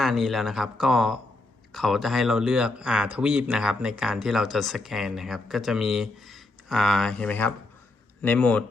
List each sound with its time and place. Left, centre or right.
0.0 s speech: centre